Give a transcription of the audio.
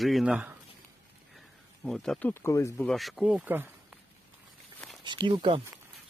Жина. От, а тут колись була шкілка.